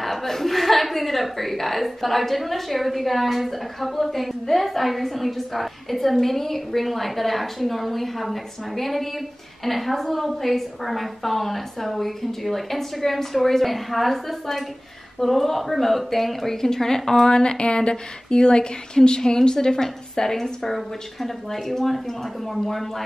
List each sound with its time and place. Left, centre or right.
0.0 s a woman's voice: centre
17.3 s a woman's voice: left; by 23.0 s centre